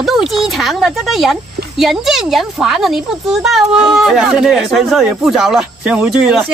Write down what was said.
肚饥肠的这个人，人见人烦了，你不知道吗？哎呀，现在天色也不早了，先回去了。